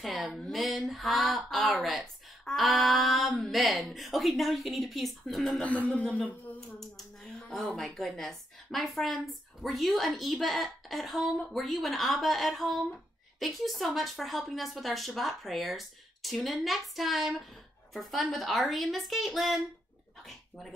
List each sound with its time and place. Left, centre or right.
0.0 s a woman's voice: centre
5.6 s speech: centre
7.5 s a woman's voice: centre
20.2 s dog: centre